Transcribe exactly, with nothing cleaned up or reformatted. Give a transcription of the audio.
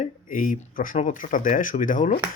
এই প্রশ্নপত্রটা দেয় সুবিধা হলো।